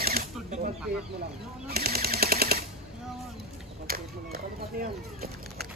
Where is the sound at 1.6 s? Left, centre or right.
Right.